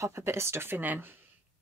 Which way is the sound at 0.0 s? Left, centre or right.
Right.